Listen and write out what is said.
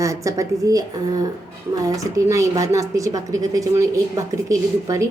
चपातीची माझ्यासाठी नाही, नाचणीची भाकरी करते, त्याच्यामुळे एक भाकरी केली दुपारी.